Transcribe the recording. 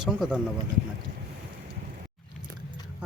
অসংখ্য ধন্যবাদ আপনাকে।